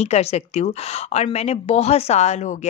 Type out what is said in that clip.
कर सकती हूँ। और मैंने बहुत साल हो गया।